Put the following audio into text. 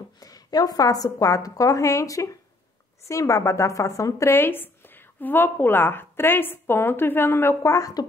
Eu faço 4 correntes, se embabadar, façam 3, vou pular 3 pontos e venho no meu quarto.